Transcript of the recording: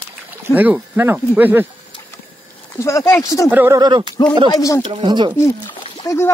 Nah iku, neno, wis wis. Setrum. Aduh, aduh, aduh. Aduh. Pisan. Iku.